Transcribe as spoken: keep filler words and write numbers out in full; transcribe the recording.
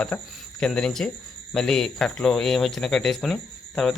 కింద నుంచి మళ్ళీ కట్టలు ఏమి వచ్చినా కట్టేసుకుని తర్వాత.